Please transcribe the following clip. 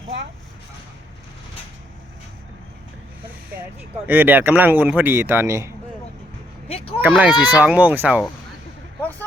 เออ แดดกำลังอุ่นพอดีตอนนี้ กำลังสิ 2 โมงเช้า